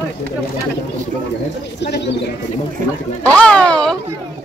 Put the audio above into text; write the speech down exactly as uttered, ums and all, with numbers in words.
Oh!